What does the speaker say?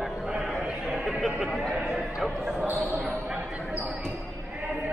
Nope.